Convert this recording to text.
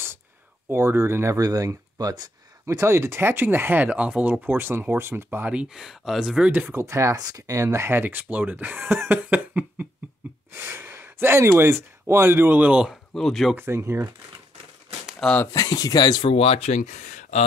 Ordered and everything, but let me tell you, detaching the head off a little porcelain horseman's body is a very difficult task, and the head exploded. So anyways, wanted to do a little joke thing here. Thank you guys for watching.